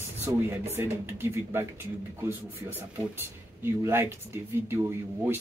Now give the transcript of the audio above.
So we are deciding to give it back to you because of your support. You liked the video, you watched.